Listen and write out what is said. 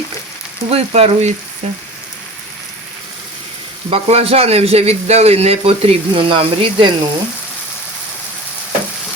Випарується. Баклажани вже віддали непотрібну нам рідину.